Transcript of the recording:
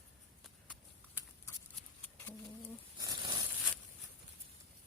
โอ้